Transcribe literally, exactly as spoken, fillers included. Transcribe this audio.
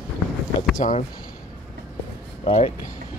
At the time, right?